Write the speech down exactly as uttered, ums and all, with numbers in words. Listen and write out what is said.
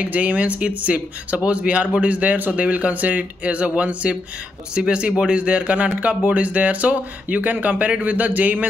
J E E Mains each shift. Suppose Bihar board is there, so they will consider it as a one shift. C B S E board is there, Karnataka board is there. So you can compare it with the J E E Mains.